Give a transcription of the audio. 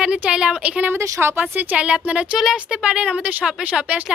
এখানে আমাদের শপ আছে, চাইলে আপনারা চলে আসতে পারেন আমাদের শপে। শপে আসলে।